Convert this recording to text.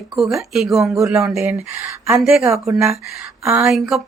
ఎక్కువగా ఈ గోంగూరలో ఉంటాయండి. అంతేకాకుండా ఇంకా.